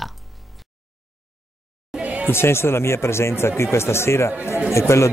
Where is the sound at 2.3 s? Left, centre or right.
Left.